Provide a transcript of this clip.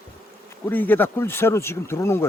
꿀이 이게 다 꿀새로 지금 들어오는 거예요.